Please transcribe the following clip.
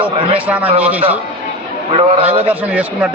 పుణ్యస్నానం చేసేసి దైవ దర్శనం చేసుకున్నట్టు.